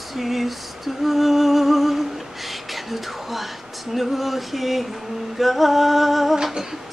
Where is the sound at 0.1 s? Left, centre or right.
Centre.